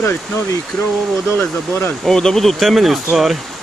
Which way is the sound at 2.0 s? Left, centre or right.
Centre.